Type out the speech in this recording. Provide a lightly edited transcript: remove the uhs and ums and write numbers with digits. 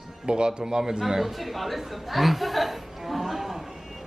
뭐가 더 마음에 드나요?